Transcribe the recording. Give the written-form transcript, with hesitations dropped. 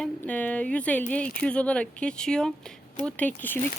150'ye 200 olarak geçiyor. Bu tek kişilik.